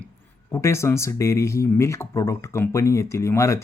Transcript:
कुटेसन्स dairy ही milk product company येथील इमारती.